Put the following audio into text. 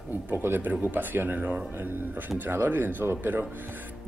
Un poco de preocupación en los entrenadores y en todo, pero